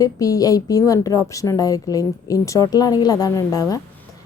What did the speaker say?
PIP എന്ന് പറഞ്ഞിട്ടൊരു option ഉണ്ടായിരിക്കില്ല. ഇൻഷോട്ടിലാണെങ്കിൽ അതാണ് ഉണ്ടാവുക.